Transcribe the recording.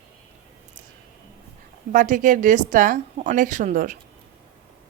বাটিকের ড্রেসটা অনেক সুন্দর।